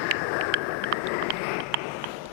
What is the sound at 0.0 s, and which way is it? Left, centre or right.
Vehicle, left.